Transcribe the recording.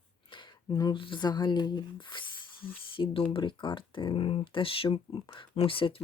Ну, взагалі, всі добрі карти. Те, що мусять.